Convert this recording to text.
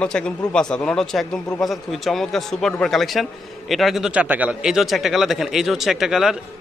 হচ্ছে একদম পুরো পাঁচাত, ওনাটা হচ্ছে একদম পুরো পাঁচাত, খুবই চমৎকার super duper collection. এটার কিন্তু চারটা কালার। এই যে হচ্ছে একটা কালার দেখেন, এই যে হচ্ছে একটা কালার।